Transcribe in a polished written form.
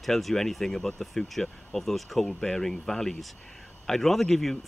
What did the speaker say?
Tells you anything about the future of those coal-bearing valleys. I'd rather give you